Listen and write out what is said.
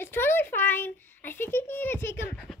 It's totally fine. I think you need to take him.